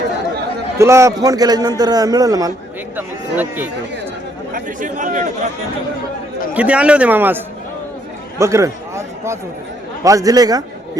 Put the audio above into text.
तुला फोन केल्याच्या नंतर मिळेल ना माल? एकदम नक्की. किती आणले होते मामा आज बकर? पाच दिले का?